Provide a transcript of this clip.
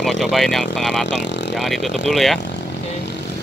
Mau cobain yang setengah mateng, jangan ditutup dulu ya. Oke.